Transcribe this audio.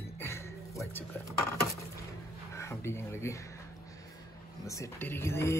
வச்சுக்க. அப்படி எங்களுக்கு அந்த செட் இருக்குது.